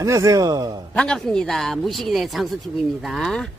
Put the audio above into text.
안녕하세요. 반갑습니다. 무식인의 장수TV입니다.